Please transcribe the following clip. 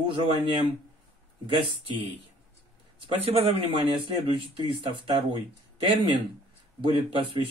Обслуживанием гостей. Спасибо за внимание. Следующий 302 термин будет посвящен.